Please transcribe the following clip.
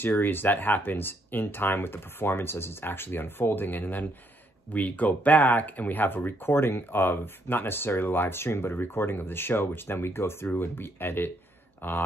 Series, that happens in time with the performance as it's actually unfolding. And then we go back and we have a recording of, not necessarily a live stream, but a recording of the show, which then we go through and we edit.